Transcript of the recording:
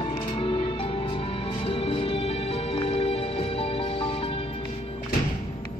(no speech)